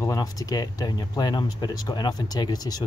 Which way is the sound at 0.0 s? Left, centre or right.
Centre.